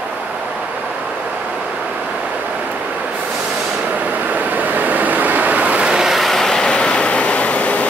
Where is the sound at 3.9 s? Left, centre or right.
Right; by 6.1 s centre.